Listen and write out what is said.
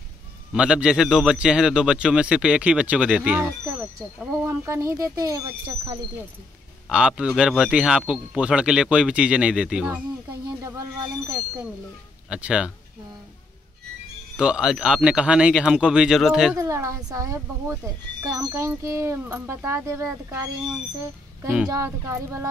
मतलब जैसे दो बच्चे हैं तो दो बच्चों में सिर्फ एक ही बच्चे को देती हैं? हाँ, एक बच्चे का। वो हमका नहीं देते हैं, बच्चा खाली देती। आप गर्भवती हैं, आपको पोषण के लिए कोई भी चीज़ें नहीं देती वो? नहीं, कहीं डबल वाले का एक ही मिले। अच्छा। हाँ। तो आपने कहा नहीं कि हमको भी जरूरत है? बहुत लड़ा है साहब, बहुत है। हम कहें कि हम बता देवे अधिकारी हैं उनसे, कहीं जाओ अधिकारी वाला।